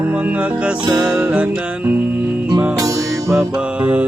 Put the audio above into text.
Mga kasalanan mao'y baba.